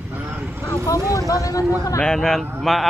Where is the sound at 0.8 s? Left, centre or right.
Left.